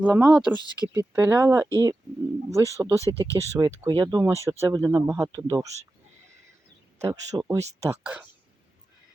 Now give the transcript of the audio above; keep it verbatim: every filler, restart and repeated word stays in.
Ламала трошечки, підпиляла, і вийшло досить таки швидко. Я думала, що це буде набагато довше. Так що ось так.